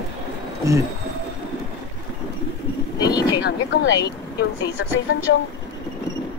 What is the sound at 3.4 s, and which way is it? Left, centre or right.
Speech, left.